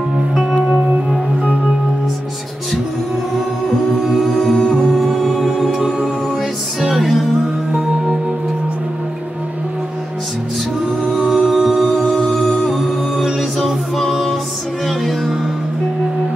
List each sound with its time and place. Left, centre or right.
0.4 s music: centre
3.3 s music: centre
11.1 s music: centre
11.7 s music: centre